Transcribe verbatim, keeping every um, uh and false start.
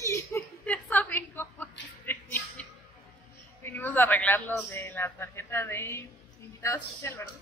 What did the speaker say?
Ya saben cómo se Vinimos a arreglar lo de la tarjeta de invitado especial, ¿verdad?